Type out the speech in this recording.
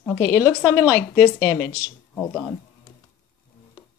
Okay, it looks something like this image. Hold on.